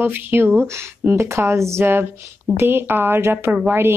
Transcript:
Of you because they are providing.